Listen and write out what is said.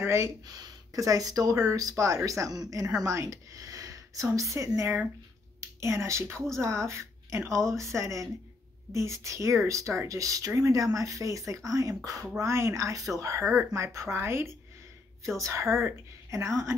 Right? Because I stole her spot or something in her mind. So I'm sitting there, and she pulls off, and all of a sudden, these tears start just streaming down my face. Like I am crying. I feel hurt. My pride feels hurt. And I don't